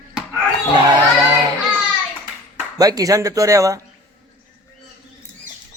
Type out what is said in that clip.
ના ના. ભાઈ, કિશન જતો રે હવે.